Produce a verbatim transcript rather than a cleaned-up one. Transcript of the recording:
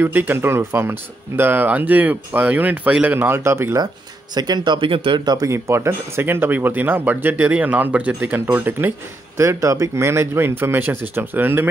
Activity control performance. இந்த அஞ்சு unit ஃபைவ்ல நாலு டாப்பிக்கில் second டாப்பிக்கும் third topic important. Second topic பார்த்தீங்கன்னா budgetary and non budgetary control technique. Third topic management information systems. ரெண்டுமே.